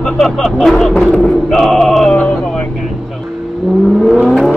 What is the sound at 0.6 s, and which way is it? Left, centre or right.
Male singing, centre.